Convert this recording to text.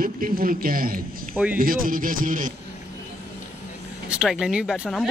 Beautiful catch. അയ്യോ. മികച്ചൊരു ക്യാച്ചിലൂടെ. സ്ട്രൈക്കിലെ new batsman.